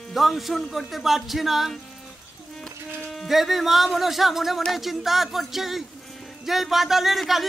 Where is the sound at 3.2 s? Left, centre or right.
Centre.